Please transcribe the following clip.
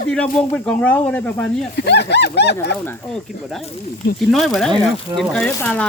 ที่รำวงเป็นของเราอะไรประมาณเนี้ย กินไม่ได้นะเล่านะ โอ้กินบ่ได้ กินน้อยบ่ได้นะกินไก่ตาลาย